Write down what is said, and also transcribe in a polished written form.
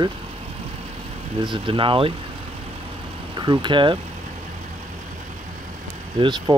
This is a Denali crew cab. It is